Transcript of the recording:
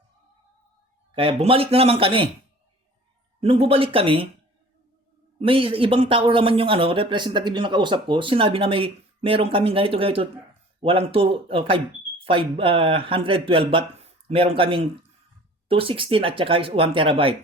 Kaya bumalik na naman kami. Nung bumalik kami, may ibang tao naman yung ano, representative yung nakausap ko, sinabi na meron kaming ganito, ganito, walang 2, 5, 512, but meron kaming 216 at saka 1 terabyte.